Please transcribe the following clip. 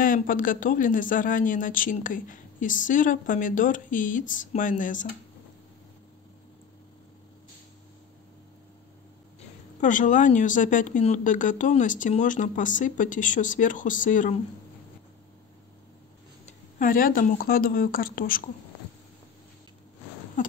Подготовленной заранее начинкой из сыра, помидор, яиц, майонеза. По желанию за 5 минут до готовности можно посыпать еще сверху сыром. А рядом укладываю картошку.